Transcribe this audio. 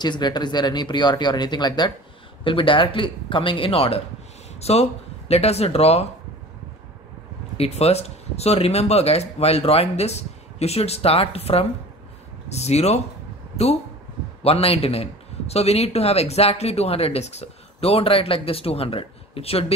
Is greater, is there any priority or anything like that? Will be directly coming in order. So let us draw it first. So remember guys, while drawing this, you should start from 0 to 199. So we need to have exactly 200 disks. Don't write like this 200. It should be